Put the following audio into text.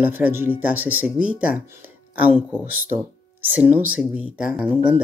La fragilità, se seguita, ha un costo, se non seguita, a lungo andare.